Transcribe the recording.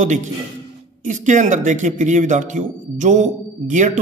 तो देखिए इसके अंदर देखिए प्रिय विद्यार्थियों, जो गियर।